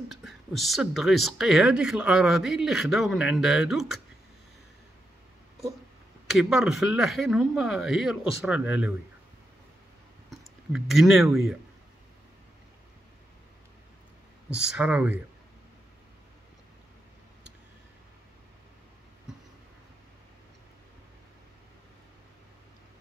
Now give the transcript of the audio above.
والسد غيسقي هذيك الأراضي اللي خداو من عند هادوك كبار الفلاحين، هما هي الأسرة العلوية القناوية الصحراوية.